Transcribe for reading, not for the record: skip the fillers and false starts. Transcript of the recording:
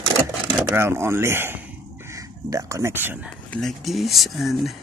The ground only, the connection like this, and